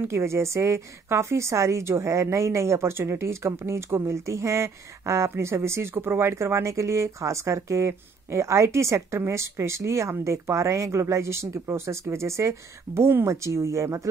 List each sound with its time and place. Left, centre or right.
0.1 s a woman's voice: right